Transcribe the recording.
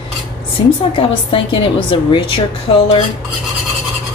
Seems like I was thinking it was a richer color.